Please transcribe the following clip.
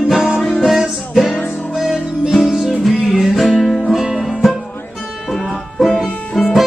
Mama, let's dance away the misery. Yeah.